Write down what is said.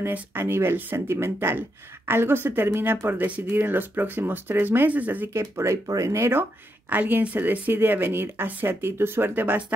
A nivel sentimental. Algo se termina por decidir en los próximos 3 meses, así que por ahí por enero alguien se decide a venir hacia ti. Tu suerte va a estar